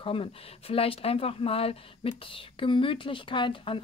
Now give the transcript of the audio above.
Kommen. Vielleicht einfach mal mit Gemütlichkeit an.